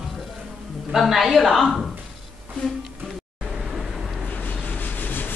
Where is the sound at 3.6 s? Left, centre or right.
Centre.